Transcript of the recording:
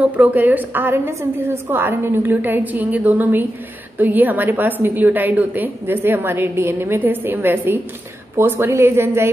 Prokaryotes RNA synthesis को RNA nucleotide चाहिए दोनों में ही, तो ये हमारे पास न्यूक्लियोटाइड होते हैं जैसे हमारे डीएनए में थे सेम वैसे ही। फॉस्फोरिलेज एंजाइम।